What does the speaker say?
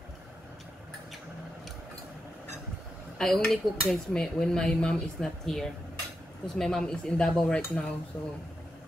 I only cook, guys, when my mom is not here. Because my mom is in Davao right now. So,